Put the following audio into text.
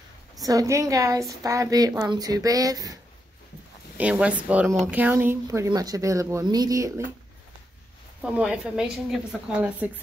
So again, guys, 5 bedroom, 2 bath in West Baltimore County, pretty much available immediately. For more information, give us a call at 6.